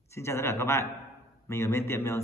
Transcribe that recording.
Xin chào tất cả các bạn, mình ở bên tiệm mèo.